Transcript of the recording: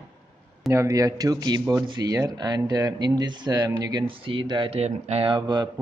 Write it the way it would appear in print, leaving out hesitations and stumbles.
Now we have two keyboards here, and in this you can see that I have